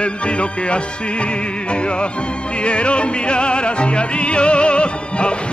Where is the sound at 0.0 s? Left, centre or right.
Left.